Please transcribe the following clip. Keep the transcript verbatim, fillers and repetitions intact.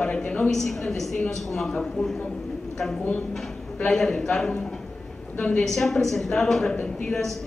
Para que no visiten destinos como Acapulco, Cancún, Playa del Carmen, donde se han presentado repetidas.